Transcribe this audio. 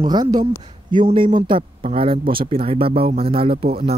Random yung name on top, pangalan po sa pinakaibabaw, mananalo po ng